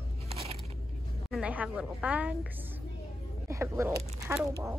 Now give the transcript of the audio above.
And they have little bags. They have little paddle ball.